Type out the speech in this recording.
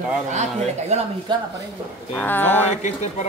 Ah, que le cayó a la mexicana, parece. Sí. No, es que este es para.